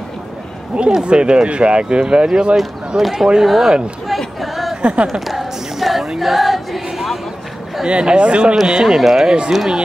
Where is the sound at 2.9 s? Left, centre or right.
Centre.